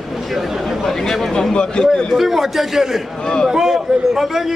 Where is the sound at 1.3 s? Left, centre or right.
Left.